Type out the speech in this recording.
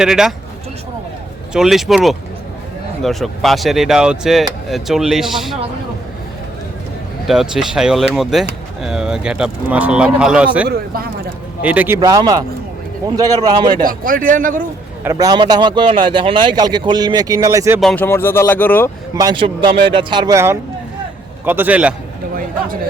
এটা 40 পড়বো। দর্শক, পাশের এটা হচ্ছে 40। এটা হচ্ছে সাইওয়ালের মধ্যে, ঘেটা মাশাআল্লাহ ভালো আছে। এটা কি ব্রাহ্মা? কোন জায়গার ব্রাহ্মা এটা? কোয়ালিটি না গরু। আরে ব্রাহ্মা টাহমা কইও না, দেখো নাই কালকে খলিল মিয়া কিনা লাইছে, বংশমর্যাদা লাগরো মাংস দামে এটা ছাড়বো এখন। কত চাইলা? ভাই দাম ছিল।